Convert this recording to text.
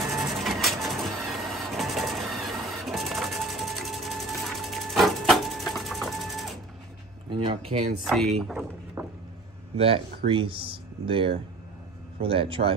And y'all can see that crease there for that